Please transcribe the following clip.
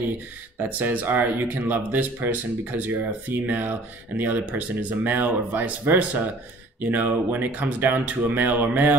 that says, all right, you can love this person because you're a female and the other person is a male, or vice versa. You know, when it comes down to a male or male,